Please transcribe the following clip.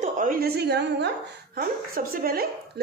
तो ऑयल जैसे ही गर्म होगा हम सबसे पहले।